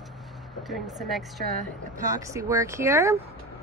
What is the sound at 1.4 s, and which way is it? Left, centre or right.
Speech, right.